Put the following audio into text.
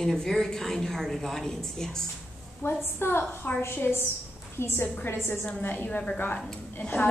And a very kind-hearted audience, yes. What's the harshest piece of criticism that you've ever gotten, and how